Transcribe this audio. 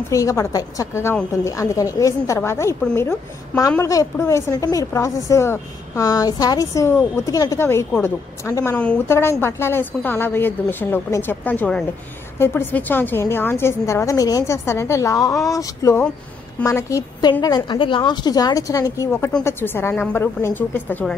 ఫ్రీగా పడతాయి, చక్కగా ఉంటుంది. అందుకని వేసిన తర్వాత ఇప్పుడు మీరు మామూలుగా ఎప్పుడు వేసినట్టు మీరు ప్రాసెస్ శారీస్ ఉతికినట్టుగా వేయకూడదు. అంటే మనం ఉతకడానికి బట్టలు ఎలా వేసుకుంటాం అలా వేయొద్దు మిషన్లో. ఇప్పుడు నేను చెప్తాను చూడండి. ఇప్పుడు స్విచ్ ఆన్ చేయండి. ఆన్ చేసిన తర్వాత మీరు ఏం చేస్తారంటే లాస్ట్లో మనకి పిండడానికి అంటే లాస్ట్ జాడించడానికి ఒకటి ఉంటుంది చూసారా నెంబరు, ఇప్పుడు నేను చూపిస్తా చూడండి.